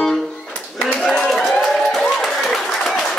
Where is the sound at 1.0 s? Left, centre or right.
Centre.